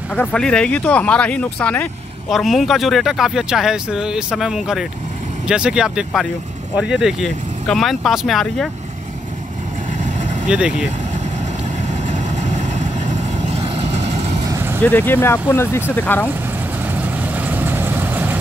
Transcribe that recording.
अगर फली रहेगी तो हमारा ही नुकसान है। और मूंग का जो रेट है काफ़ी अच्छा है इस समय मूंग का रेट, जैसे कि आप देख पा रही हो। और ये देखिए कंबाइन पास में आ रही है, ये देखिए, मैं आपको नज़दीक से दिखा रहा हूँ।